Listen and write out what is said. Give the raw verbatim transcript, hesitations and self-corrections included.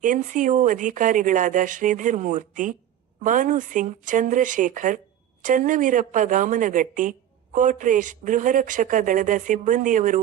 ಎನ್ಸಿಒ ಅಧಿಕಾರಿಗಳಾದ ಶ್ರೀಧರ್ ಮೂರ್ತಿ, ಬಾನು ಸಿಂಗ್, ಚಂದ್ರಶೇಖರ್, ಚನ್ನವೀರಪ್ಪ ಗಾಮನಗಟ್ಟಿ, ಕೋಟ್ರೇಶ್, ಗೃಹರಕ್ಷಕ ದಳದ ಸಿಬ್ಬಂದಿಯವರು.